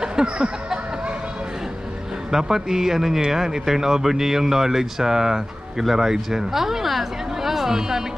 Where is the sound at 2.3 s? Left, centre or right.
Centre.